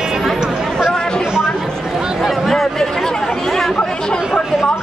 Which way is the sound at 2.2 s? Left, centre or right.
Centre.